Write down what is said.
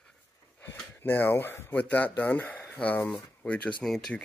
Now, with that done, we just need to